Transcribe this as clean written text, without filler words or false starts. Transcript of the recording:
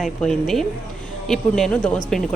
అయిపోయింది. ఇప్పుడు నేను దోశ పిండి.